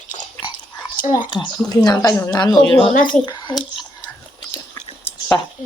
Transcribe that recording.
อะไร กินน้ำไปหนูน้ำหนูอยู่ หัวมาสิ ไป